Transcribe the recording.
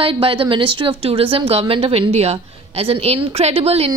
By the Ministry of Tourism, Government of India, as an incredible.